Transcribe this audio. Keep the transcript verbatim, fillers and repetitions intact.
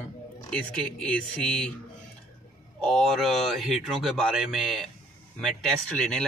इसके एसी और हीटरों के बारे में मैं टेस्ट लेने।